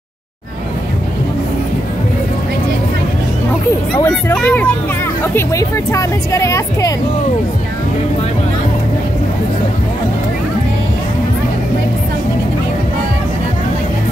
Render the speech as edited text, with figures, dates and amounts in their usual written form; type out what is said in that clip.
Okay, oh, and sit over here. Okay, wait for Thomas. You gotta ask him.